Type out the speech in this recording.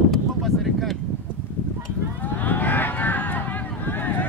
Kwamba serikali.